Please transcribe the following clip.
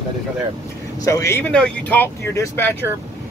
That is right there. So even though you talk to your dispatcher,